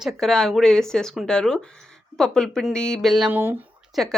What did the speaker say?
చక్కెర అవి కూడా వేసి చేసుకుంటారు. పప్పుల పిండి, బెల్లము, చక్కెర.